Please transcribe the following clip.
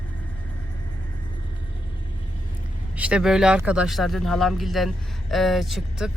İşte böyle arkadaşlar, dün halamgilden çıktık.